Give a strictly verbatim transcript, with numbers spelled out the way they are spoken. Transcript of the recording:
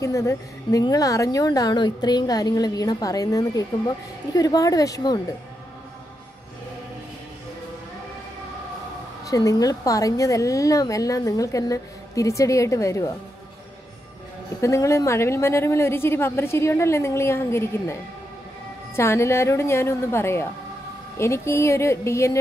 നിങ്ങൾ അറിഞ്ഞുകൊണ്ടാണോ ഇത്രയും കാര്യങ്ങൾ വീണ പറയുന്നതെന്ന് കേൾക്കുമ്പോൾ എനിക്ക് ഒരുപാട് വിഷമമുണ്ട്. പക്ഷെ നിങ്ങൾ പറഞ്ഞതെല്ലാം എല്ലാം നിങ്ങൾക്ക് തന്നെ തിരിച്ചടിയായിട്ട് വരുവാ. ഇപ്പം നിങ്ങൾ മഴവിൽ മനോരമയിൽ ഒരു ചിരി ബമ്പർ ചിരി കൊണ്ടല്ലേ നിങ്ങൾ ഈ അഹങ്കരിക്കുന്നത്. ചാനലുകാരോട് ഞാനൊന്ന് പറയാ, എനിക്ക് ഈ ഒരു ഡി എൻ